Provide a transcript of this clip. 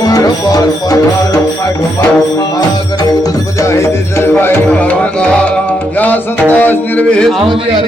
या संतास निर्वेह.